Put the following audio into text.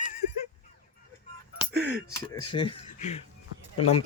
ನಮ್ಮ.